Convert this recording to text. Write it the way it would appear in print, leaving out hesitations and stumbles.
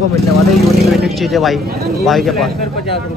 मिलने वाले unique unique चीज़ें भाई के पास।